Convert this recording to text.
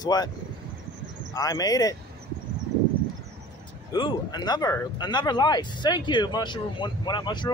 What? I made it. Ooh, another life. Thank you, mushroom. One up mushroom.